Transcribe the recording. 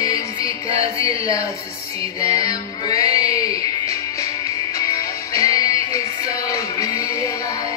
Because he loves to see them break. I think it's so real.